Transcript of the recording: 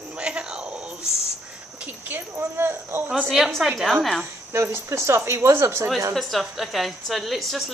In my house. Okay, get on the... Oh, is he upside down now? No, he's pissed off. He was upside down. He's pissed off. Okay, so let's just